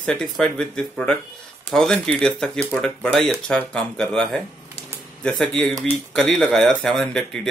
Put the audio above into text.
Satisfied with this product. 1000 TDS तक ये product बड़ा ही अच्छा काम कर रहा है। जैसा कि अभी कल ही लगाया 700 TDS।